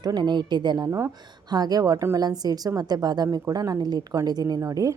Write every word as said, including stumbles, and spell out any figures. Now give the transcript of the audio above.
ನೆನೆ ಇಟ್ಟಿದ್ದೆ ನಾನು. ಹಾಗೆ ವಾಟರ್ಮೆಲನ್ ಸೀಡ್ಸು ಮತ್ತು ಬಾದಾಮಿ ಕೂಡ ನಾನಿಲ್ಲಿ ಇಟ್ಕೊಂಡಿದ್ದೀನಿ ನೋಡಿ.